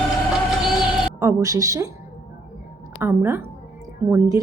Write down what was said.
অবশেষে আমরা মন্দির।